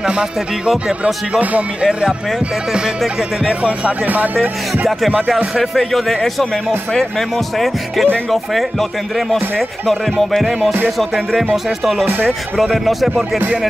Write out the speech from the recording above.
Nada más te digo que prosigo con mi RAP, TTBT, que te dejo en jaque mate. Ya que mate al jefe, yo de eso me mofé, me mosé, que tengo fe, lo tendremos, nos removeremos y eso tendremos, esto lo sé. Brother, no sé por qué tienes.